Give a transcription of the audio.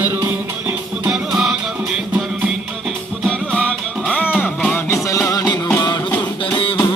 బానిసలా నిన్ను వాడుకుంటారే.